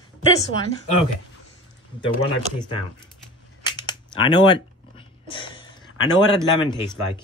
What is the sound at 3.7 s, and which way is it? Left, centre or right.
Camera, centre.